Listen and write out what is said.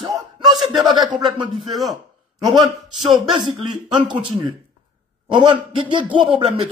Non, se de bagay konplètman diferan. Konprann? So, basically, ann kontinye. Konprann? Gen gwo pwoblèm.